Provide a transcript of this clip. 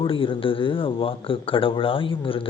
இருந்தது, அவ்வாக்கு கடவுளாயும் இருந்தது.